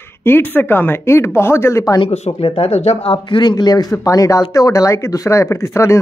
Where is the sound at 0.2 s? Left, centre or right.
Left.